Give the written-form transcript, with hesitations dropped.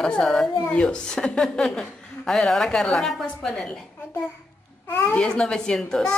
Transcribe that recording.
Embarazada. Dios. A ver, ahora Carla. Ahora puedes ponerle. 10,900.